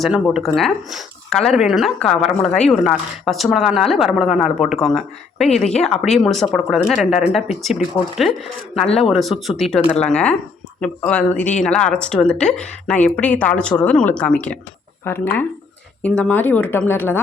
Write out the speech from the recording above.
ஜன்னம் போட்டுக்கோங்க. கலர் வேணும்னா வரமிளகாய் ஒரு 4, பச்சை மிளகா 4, வரமிளகா 4 போட்டுக்கோங்க. இப்போ இதையே அப்படியே முழுசாக போடக்கூடாதுங்க. ரெண்டாக ரெண்டாக பிச்சு இப்படி போட்டு நல்லா ஒரு சுற்றிட்டு வந்துடலாங்க. இதையே நல்லா அரைச்சிட்டு வந்துட்டு நான் எப்படி தாளிச்சு விட்றதுன்னு உங்களுக்கு காமிக்கிறேன். பாருங்கள், இந்த மாதிரி ஒரு டம்ளரில் தான்.